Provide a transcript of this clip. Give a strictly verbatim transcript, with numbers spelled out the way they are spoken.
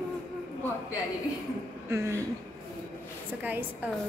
बहुत प्यारी। So guys.